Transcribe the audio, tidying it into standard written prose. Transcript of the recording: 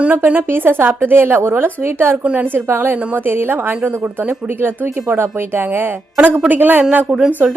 முன்ன பின்ன பீஸா சாப்பிட்டதே இல்லை. ஒருவேளை ஸ்வீட்டாக இருக்கும்னு நினச்சிருப்பாங்களோ என்னமோ தெரியல. வாங்கிட்டு வந்து கொடுத்தோன்னே பிடிக்கல, தூக்கி போடா போயிட்டாங்க. உனக்கு பிடிக்கலாம் என்ன குடுன்னு சொல்லிட்டு.